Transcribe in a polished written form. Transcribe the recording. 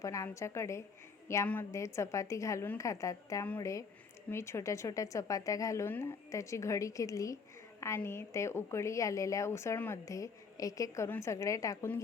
पण आमच्याकडे यामध्ये चपाती घालून खातात, त्यामुळे मी छोट्या छोट्या चपात्या घालून त्याची घडी केली आणि ते उकळी आलेल्या उसळमध्ये एक एक करून सगळे टाकून.